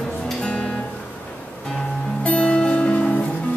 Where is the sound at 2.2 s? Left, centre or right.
Left.